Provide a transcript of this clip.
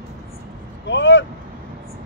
Score.